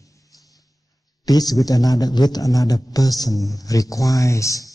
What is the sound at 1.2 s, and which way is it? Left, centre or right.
Speech, left.